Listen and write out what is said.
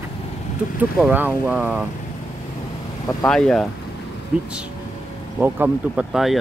Tuk-tuk around Pattaya Beach. Welcome to Pattaya.